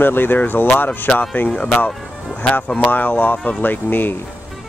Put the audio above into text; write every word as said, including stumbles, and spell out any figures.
There's a lot of shopping about half a mile off of Lake Mead.